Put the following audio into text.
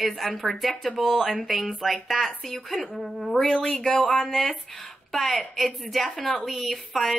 is unpredictable and things like that. So you couldn't really go on this, but it's definitely fun.